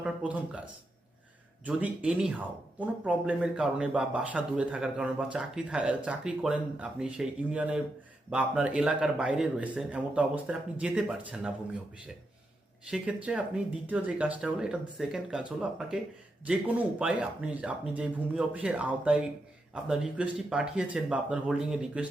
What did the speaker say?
আপনার প্রথম কাজ। যদি এনি how কোনো প্রবলেমের কারণে বা বাসা দূরে থাকার কারণে বা চাকরি করেন আপনি সেই ইউনিয়নের বা আপনার এলাকার বাইরে রয়েছেন, এমন অবস্থায় আপনি যেতে পারছেন না ভূমি অফিসে, সেক্ষেত্রে আপনি দ্বিতীয় যে কাজটা হলো, এটা সেকেন্ড কাজ হলো আপনাকে যে কোনো উপায়ে আপনি যে ভূমি অফিসের আওতায় আপনার রিকোয়েস্টটি পাঠিয়েছেন বা আপনার হোল্ডিংয়ের রিকোয়েস্ট।